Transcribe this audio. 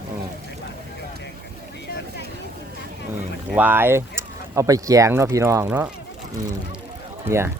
หวาย เอาไปแกงเนาะพี่น้องเนาะ เนี่ย